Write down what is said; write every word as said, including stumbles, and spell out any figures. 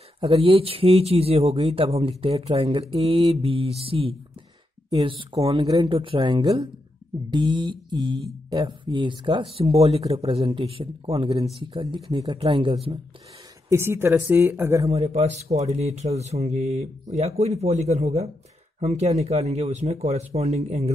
अगर ये छह चीजें हो गई तब हम लिखते हैं triangle A B C is congruent to triangle D E F। ये इसका symbolic representation congruency का लिखने का ट्रायंगल्स में। इसी तरह से अगर हमारे पास क्वाड्रिलेटरल्स होंगे या कोई भी पॉलीगन होगा, हम क्या निकालेंगे उसमें कॉरेस्पॉन्डिंग एंगल।